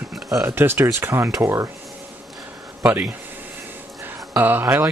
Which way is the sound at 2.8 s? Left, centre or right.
Right.